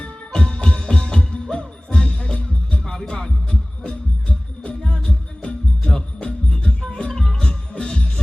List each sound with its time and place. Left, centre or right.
0.3 s music: left